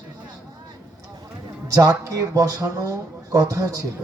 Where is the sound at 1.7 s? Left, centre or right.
Right.